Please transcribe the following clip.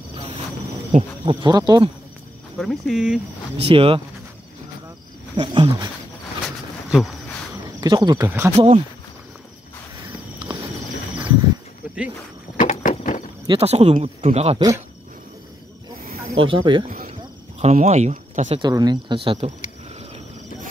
Oh, berat, Ton. Permisi. Isi ya. Tuh. Kita kudu kan, Ton. Berarti ya tasnya kudu dunia kabeh. Oh, siapa ya? Kalau mau ayo, tasnya turunin satu-satu.